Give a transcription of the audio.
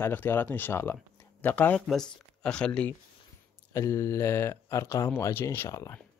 على الاختيارات إن شاء الله. دقائق بس أخلي الأرقام وأجي إن شاء الله.